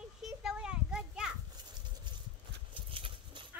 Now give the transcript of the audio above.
She's doing a good job.